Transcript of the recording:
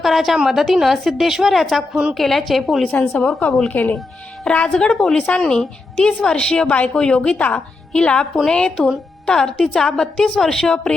कराच्या मदतीनं सिद्धेश्वर याचा खून केल्याचे पोलिसांसमोर कबूल केले. राजगड पोलिसांनी 30 वर्षीय बायको योगिता हिला पुणे येथून तर तिचा 32 वर्षीय प्रिय.